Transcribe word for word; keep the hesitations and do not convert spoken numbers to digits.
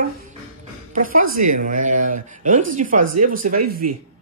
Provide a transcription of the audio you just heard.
pra fazer, não é? Antes de fazer, você vai ver.